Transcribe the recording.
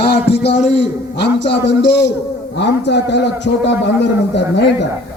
या ठिकाणी आमचा बंधू, आमचा त्याला छोटा बांगर म्हणतात नाही का?